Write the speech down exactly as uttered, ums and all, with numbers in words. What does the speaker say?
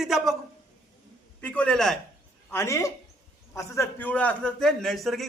पक- पिकवलेलं आहे आणि असं जर पिवळं असलं तर ते नैसर्गिक.